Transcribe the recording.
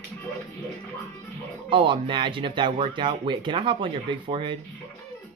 Oh, imagine if that worked out. Wait, can I hop on your big forehead?